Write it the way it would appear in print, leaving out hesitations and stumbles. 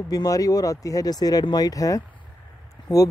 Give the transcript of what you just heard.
बीमारी और आती है जैसे रेड माइट है, वो।